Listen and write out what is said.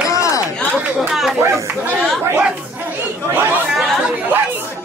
What?